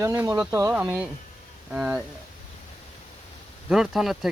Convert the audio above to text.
জন্যই মূলত আমি ধুনট থানার থেকে।